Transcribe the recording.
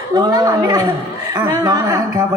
รู้แล้วเหรอเนี่ย อ่ะน้องไลอ้อนครับ。